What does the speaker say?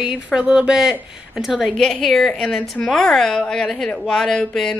For a little bit until they get here, and then tomorrow I gotta hit it wide open.